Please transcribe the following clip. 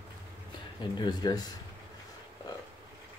Anyways guys.